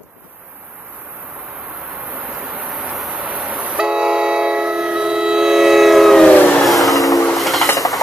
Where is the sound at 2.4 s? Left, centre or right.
Right.